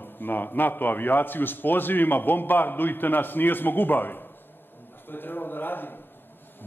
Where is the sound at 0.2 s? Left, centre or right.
Left.